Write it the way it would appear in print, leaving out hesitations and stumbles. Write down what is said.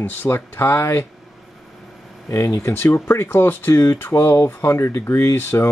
And select high, and you can see we're pretty close to 1200 degrees, so